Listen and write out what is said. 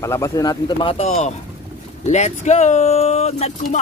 Palabasin natin ito mga to. Let's go! Nagkuma.